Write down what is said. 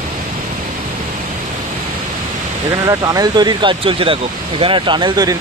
এখানে একটা টানেল তৈরির কাজ চলছে, দেখো এখানে টানেল তৈরির।